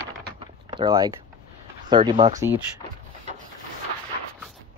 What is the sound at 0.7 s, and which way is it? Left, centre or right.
Speech, centre.